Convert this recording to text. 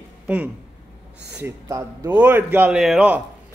Pum. Cê tá doido, galera, ó.